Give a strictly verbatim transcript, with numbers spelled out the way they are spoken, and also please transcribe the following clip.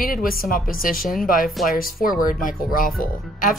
With some opposition by Flyers forward Michael Raffl. After